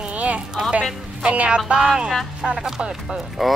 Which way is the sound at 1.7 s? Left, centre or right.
Centre.